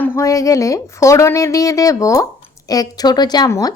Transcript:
হয়ে গেলে ফোড়নে দিয়ে দেব 1 ছোট চামচ।